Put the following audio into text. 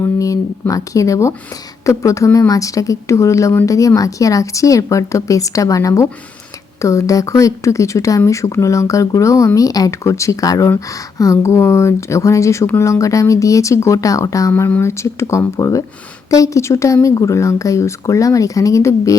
নিয়ে মাখিয়ে দেবো। তো প্রথমে মাছটাকে একটু হলুদ লবণটা দিয়ে মাখিয়ে রাখছি, এরপর তো পেস্টটা বানাবো। তো দেখো একটু কিছুটা আমি শুকনো লঙ্কার গুঁড়োও আমি অ্যাড করছি, কারণ ওখানে যে শুকনো লঙ্কাটা আমি দিয়েছি গোটা, ওটা আমার মনে হচ্ছে একটু কম পড়বে, তাই কিছুটা আমি গুঁড়ো লঙ্কা ইউজ করলাম। আর এখানে কিন্তু